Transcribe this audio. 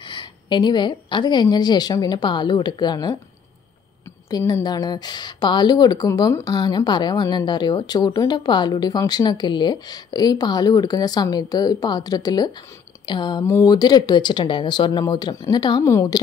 Anyway, അത് കഴിഞ്ഞതിന് ശേഷം പിന്നെ പാല് കൊടുക്കുകയാണ്. പിന്നെന്താണ്, പാല് കൊടുക്കുമ്പം ഞാൻ പറയാൻ വന്നത് എന്താ അറിയോ, ചോട്ടുവിന്റെ പാലുടി ഫങ്ഷനൊക്കെ ഇല്ലേ, ഈ പാല് കൊടുക്കുന്ന സമയത്ത് ഈ പാത്രത്തിൽ മോതിരം ഇട്ട് വെച്ചിട്ടുണ്ടായിരുന്നു, സ്വർണ്ണ മോതിരം. എന്നിട്ട് ആ മോതിരം